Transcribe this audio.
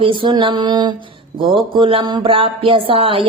విసునం Gokulam ప్రాప్య.